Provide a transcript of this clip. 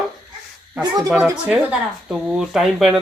আজকে বানাচ্ছে, তবু টাইম পায় না।